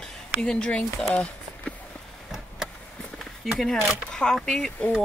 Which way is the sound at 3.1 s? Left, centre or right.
Centre.